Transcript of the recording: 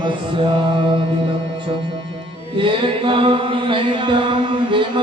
સ્યાદિલક્ષ્યમ એકં નિત્યં.